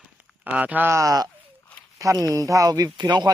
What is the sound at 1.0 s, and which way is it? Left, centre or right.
Speech, right.